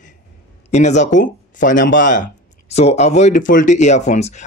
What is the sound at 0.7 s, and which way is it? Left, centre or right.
Speech, left.